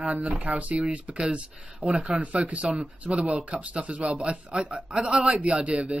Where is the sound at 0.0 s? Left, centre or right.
Right.